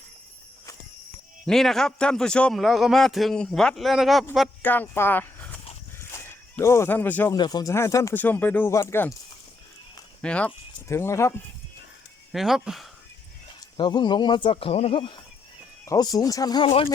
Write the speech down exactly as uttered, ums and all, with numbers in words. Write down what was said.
นี่นะครับท่านผู้ชมเราก็มาถึงวัดแล้วนะครับ วัดกลางป่า ดูท่านผู้ชมเดี๋ยวผมจะให้ท่านผู้ชมไปดูวัดกัน นี่ครับ ถึงแล้วครับ นี่ครับ เราเพิ่งลงมาจากเขานะครับ เขาสูงชัน ห้าร้อย เมตร